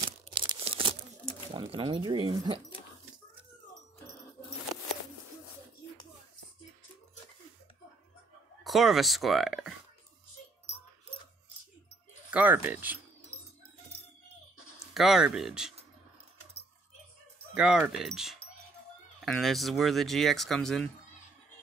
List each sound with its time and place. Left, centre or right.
0.3 s tearing: centre
1.5 s speech: centre
8.6 s speech: centre
12.3 s speech: centre
15.0 s speech: centre
17.6 s speech: centre